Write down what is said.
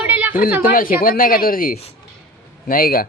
तुम्हाला शिकवत नाही का दर्जी? नाही का?